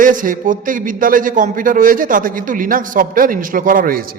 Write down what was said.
রয়েছে, প্রত্যেক বিদ্যালয়ে যে কম্পিউটার রয়েছে তাতে কিন্তু Linux software install করা রয়েছে।